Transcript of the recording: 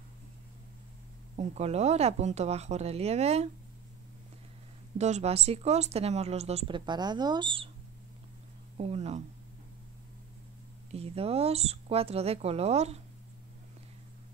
Un color a punto bajo relieve, dos básicos, tenemos los dos preparados, 1 y 2, 4 de color.